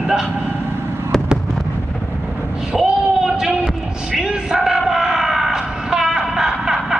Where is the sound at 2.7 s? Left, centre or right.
Centre.